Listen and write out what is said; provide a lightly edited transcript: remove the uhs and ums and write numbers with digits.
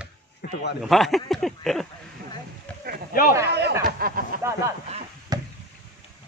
Vô. Lên lên.